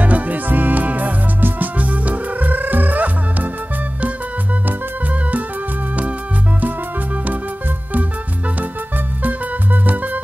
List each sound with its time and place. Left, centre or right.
0.0 s music: right
8.5 s music: right